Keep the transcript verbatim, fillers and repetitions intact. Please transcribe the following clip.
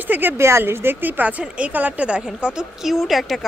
থেকে বিয়াল্লিশ। দেখতেই পাচ্ছেন এই কালারটা দেখেন কত কিউট একটা।